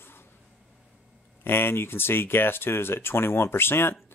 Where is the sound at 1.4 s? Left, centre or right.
Left.